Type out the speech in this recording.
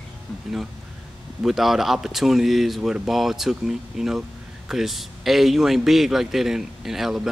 You know, with all the opportunities where the ball took me, you know, because AAU ain't big like that in Alabama.